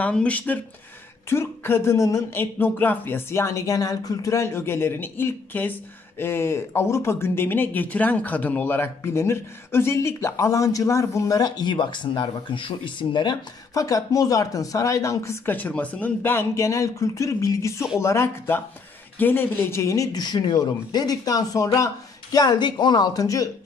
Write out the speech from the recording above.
Yayınlanmıştır. Türk kadınının etnografyası, yani genel kültürel ögelerini ilk kez Avrupa gündemine getiren kadın olarak bilinir. Özellikle alancılar bunlara iyi baksınlar, bakın şu isimlere. Fakat Mozart'ın saraydan kız kaçırmasının ben genel kültür bilgisi olarak da gelebileceğini düşünüyorum dedikten sonra geldik 16.